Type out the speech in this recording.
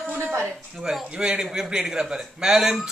இங்க பாரு, இவ எப்படி எடுக்கிறா பாரு. மேல இருந்து.